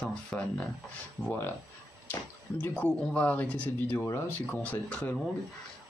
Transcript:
Fans. Voilà. Du coup, on va arrêter cette vidéo là, parce qu'elle commence à être très longue.